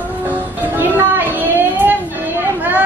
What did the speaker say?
ยิ้มหน่อยยิ้มยิ้ม